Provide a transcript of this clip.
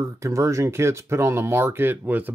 Conversion kits put on the market with